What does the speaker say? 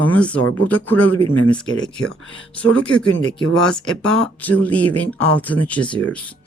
Zor. Burada kuralı bilmemiz gerekiyor. Soru kökündeki was about to leave'in altını çiziyoruz.